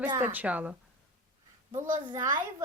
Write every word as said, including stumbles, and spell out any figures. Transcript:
Вистачало? Було зайве.